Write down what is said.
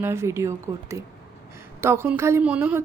না ভিডিও করতে। তখন খালি মনে হচ্ছে।